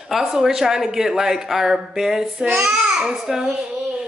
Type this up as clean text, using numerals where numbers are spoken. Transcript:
Also, we're trying to get like our bed set and stuff.